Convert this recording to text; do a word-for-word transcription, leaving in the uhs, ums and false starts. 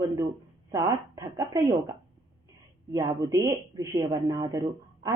ಒಂದು ಸಾರ್ಥಕ ಪ್ರಯೋಗ. ಯಾವುದೇ ವಿಷಯವನ್ನಾದರೂ.